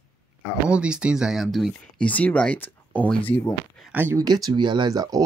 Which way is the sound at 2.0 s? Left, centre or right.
Centre.